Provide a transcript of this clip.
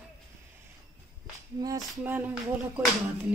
मैंने बोला कोई बात नहीं।